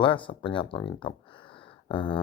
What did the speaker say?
Колеса, понятно, він там.